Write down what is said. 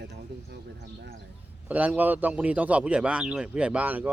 ท้องต้องเข้าไปทำได้ เพราะฉะนั้นก็ต้องพรุ่งนี้ต้องสอบผู้ใหญ่บ้านด้วยผู้ใหญ่บ้านแล้วก็